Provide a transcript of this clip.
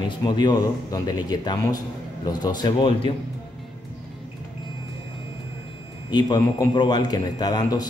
Mismo diodo donde le inyectamos los 12 voltios y podemos comprobar que nos está dando